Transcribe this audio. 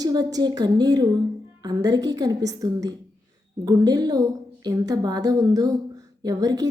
వచ్చే కన్నీరు అందరికీ కనిపిస్తుంది. గుండెల్లో ఎంత బాధ ఉందో ఎవ్వరికీ.